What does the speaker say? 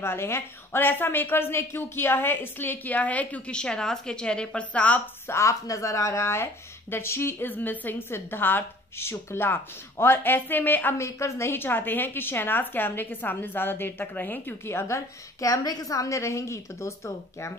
वाले हैं। और ऐसा मेकर्स ने क्यों किया है? इसलिए किया है क्योंकि शहनाज के चेहरे पर साफ साफ नजर आ रहा है that she is missing Sidharth Shukla. और ऐसे में अब मेकर्स नहीं चाहते हैं कि शहनाज कैमरे के सामने ज्यादा देर तक रहें, क्योंकि अगर कैमरे के सामने रहेंगी तो दोस्तों कैमरा